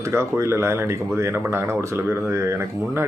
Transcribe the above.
கோயிலில் லைனில் நிற்கும் போது என்ன பண்ணாங்கன்னா, ஒரு சில பேர் வந்து எனக்கு முன்னாடி.